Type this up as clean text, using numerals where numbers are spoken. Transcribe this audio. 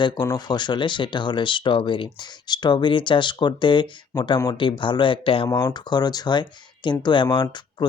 কোনো ফসলে, সেটা হলো স্ট্রবেরি। স্ট্রবেরি চাষ করতে মোটামুটি ভালো একটা অ্যামাউন্ট খরচ হয়, কিন্তু অ্যামাউন্ট।